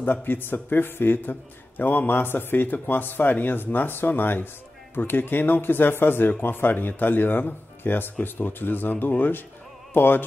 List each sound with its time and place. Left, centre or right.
0.0 s a man's voice: left